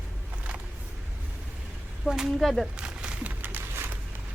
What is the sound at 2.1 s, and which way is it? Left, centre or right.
Speech, centre.